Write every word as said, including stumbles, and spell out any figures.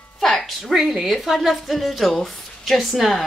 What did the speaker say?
In fact, really, if I left the lid off just now,